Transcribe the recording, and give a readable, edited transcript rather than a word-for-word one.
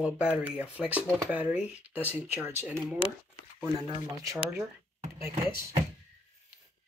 Battery, a flexible battery doesn't charge anymore on a normal charger like this.